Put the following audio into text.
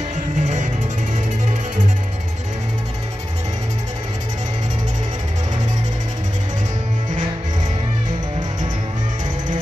(no speech)